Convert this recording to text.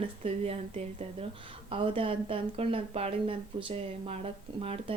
ಕಾಣಿಸ್ತಿದ್ಯಾ ಅಂತ ಹೇಳ್ತಾಯಿದ್ರು. ಹೌದಾ ಅಂತ ಅಂದ್ಕೊಂಡು ನನ್ನ ಪಾಡಿಗೆ ನಾನು ಪೂಜೆ ಮಾಡ್ತಾ.